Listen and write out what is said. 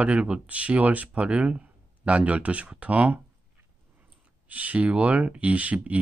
10월 18일 낮 12시부터 10월 22.